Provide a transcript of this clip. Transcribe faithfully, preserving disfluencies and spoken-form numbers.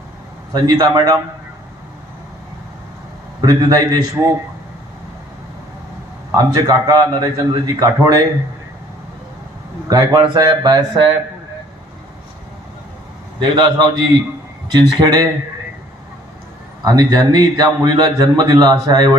Sanjita madam, प्रीतीताई Deshmukh, आमचे काका नरेशचंद्रजी काठोळे, गायकवाड साहेब, बायसाहेब, देवदासरावजी चिंचखेडे आणि ज्यांनी त्या मुलीला जन्म दिला अशा आई.